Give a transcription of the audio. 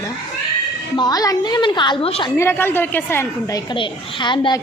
Mall అంటే మనకి almost అన్ని రకాలు దొరికేస్తాయి అనుకుంటా ఇక్కడే. Hand bag.